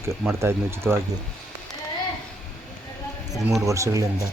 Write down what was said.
ಮಾಡ್ತಾಯಿದ್ದೀನಿ ಉಚಿತವಾಗಿ 13 ವರ್ಷಗಳಿಂದ.